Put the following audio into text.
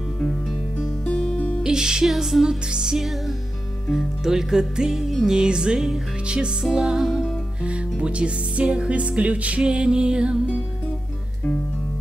Исчезнут все, только ты не из их числа, будь из всех исключением.